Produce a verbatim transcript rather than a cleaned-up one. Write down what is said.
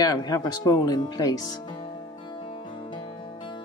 We have our scroll in place.